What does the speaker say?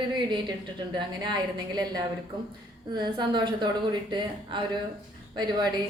ഒരു വീഡിയോ ആയിട്ട് ഇട്ടിട്ടുണ്ട്. അങ്ങനെ ആയിരുന്നെങ്കിൽ എല്ലാവർക്കും സന്തോഷത്തോട് കൂടിയിട്ട് ആ ഒരു പരിപാടി.